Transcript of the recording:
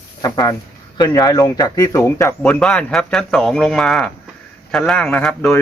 ทำการเคลื่อนย้ายลงจากที่สูงจากบนบ้านครับ ชั้น2ลงมา ชั้นล่างนะครับ โดย